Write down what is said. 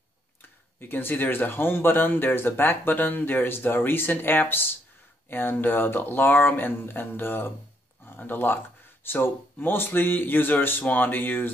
You can see there is the home button, there is the back button, there is the recent apps, and the alarm and the lock. So mostly users want to use